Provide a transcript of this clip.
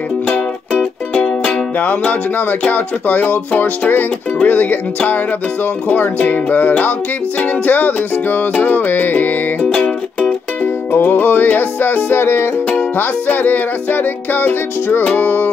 Now I'm lounging on my couch with my old 4-string, really getting tired of this old quarantine, but I'll keep singing till this goes away. Oh yes, I said it, I said it, I said it 'cause it's true.